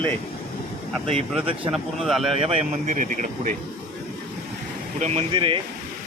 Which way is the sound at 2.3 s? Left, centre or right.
Right.